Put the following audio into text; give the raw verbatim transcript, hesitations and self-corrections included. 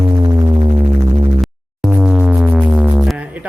এটা।